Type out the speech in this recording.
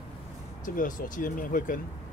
这个手机的面会跟。